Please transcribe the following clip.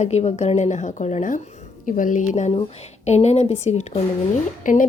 ಹಾಗೆ ಒಗ್ಗರಣೆನ ಹಾಕೊಳ್ಳೋಣ. ಇವಲ್ಲಿ ನಾನು ಎಣ್ಣೆನ ಬಿಸಿಗೆ ಇಟ್ಕೊಂಡಿದ್ದೀನಿ. ಎಣ್ಣೆ.